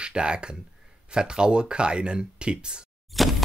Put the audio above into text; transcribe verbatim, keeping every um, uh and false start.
Stärken. Vertraue keinen Tipps.